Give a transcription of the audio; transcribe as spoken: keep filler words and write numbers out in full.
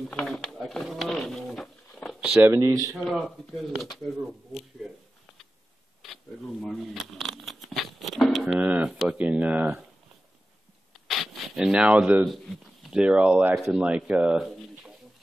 I can't remember. Seventies? Cut off because of the federal bullshit. Federal money or something. Uh, fucking, uh, and now the they're all acting like, uh,